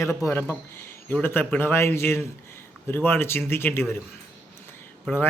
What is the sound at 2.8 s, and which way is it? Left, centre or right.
Speech, left.